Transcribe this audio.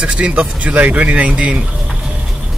16th of July 2019.